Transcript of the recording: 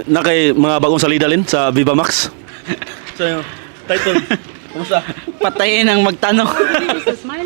Na kay mga bagong salida lin sa Viva Max. So, title. Kumusta? Patayin ang magtanong.